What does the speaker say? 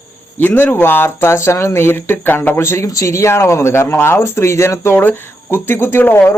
ഇന്നൊരു വാർത്താ ചാനൽ നേരിട്ട് കണ്ടപ്പോൾ ശരിക്കും ചിരിയാണ് വന്നത്. കാരണം ആ ഒരു സ്ത്രീജനത്തോട് കുത്തി കുത്തിയുള്ള ഓരോ